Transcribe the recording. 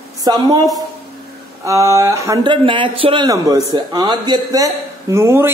Sum of 100 natural numbers, ആദ്യത്തെ 100.